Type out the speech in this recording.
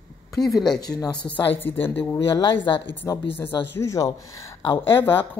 Privilege in our society, then they will realize that it's not business as usual. However,